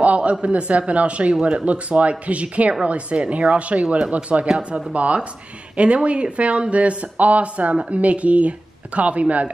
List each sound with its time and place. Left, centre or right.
0.0 s speech: right
4.5 s speech: right
4.9 s speech: right